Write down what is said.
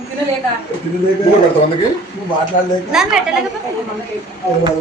తినలేక. తినలేక. నువ్వు పెడతావు అందుకే. నువ్వు మాట్లాడలేక. దాన్ని పెట్టలేకపోతే.